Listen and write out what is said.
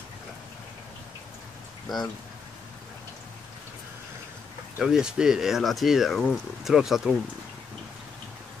Men jag visste ju det hela tiden. Trots att hon.